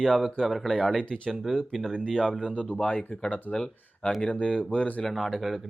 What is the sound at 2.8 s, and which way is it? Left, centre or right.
Speech, left.